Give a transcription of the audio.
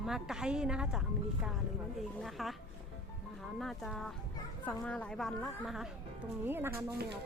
มาไกลนะคะ จากอเมริกาเลยนั่นเองนะคะ น่าจะ สั่งมาหลายวันละนะคะ ตรงนี้นะคะน้องแมว